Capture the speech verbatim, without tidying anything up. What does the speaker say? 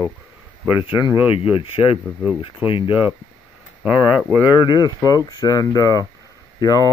But it's in really good shape if it was cleaned up. All right, well, there it is, folks, and uh, y'all.